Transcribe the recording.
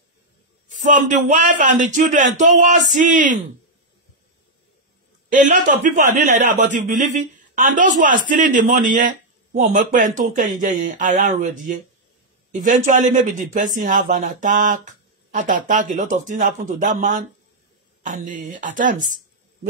From the wife and the children towards him. A lot of people are doing like that, but if you believe it, and those who are stealing the money, yeah, wọn mọ̀ pé ẹni tó ń kẹ́yìn jẹ́ yẹn, ara ń ro ẹ̀dìyẹ. Eventually, maybe the person have an attack, heart attack, a lot of things happen to that man, and at times.